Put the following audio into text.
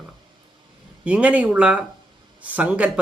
ഇങ്ങനെയുള്ള സങ്കല്പ.